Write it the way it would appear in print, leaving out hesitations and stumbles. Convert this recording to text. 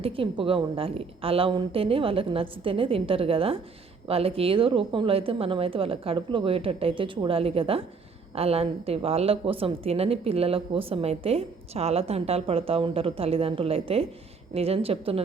ఇంపుగా ఉండాలి. అలా ఉంటేనే వాళ్ళకి నచ్చితేనే తింటారు కదా. వాళ్ళకి ఏదో రూపంలో అయితే మనమైతే వాళ్ళ కడుపులో పోయేటట్టు అయితే చూడాలి కదా. అలాంటి వాళ్ళ కోసం, తినని పిల్లల కోసం అయితే చాలా తంటాలు పడుతూ ఉంటారు తల్లిదండ్రులు అయితే. నిజం చెప్తున్నా.